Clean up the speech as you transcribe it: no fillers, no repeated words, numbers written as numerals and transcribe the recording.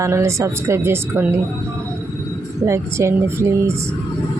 ఛానల్ని సబ్స్క్రైబ్ చేసుకోండి, లైక్ చేయండి ప్లీజ్.